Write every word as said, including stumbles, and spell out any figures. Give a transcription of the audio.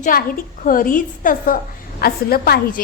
आहे ती खरीच तसं असलं पाहिजे.